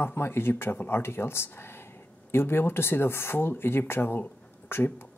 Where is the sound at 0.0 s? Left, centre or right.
Left.